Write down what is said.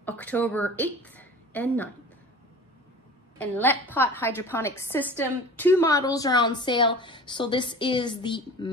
October 8th and 9th. And LetPot Hydroponic System, two models are on sale. So this is the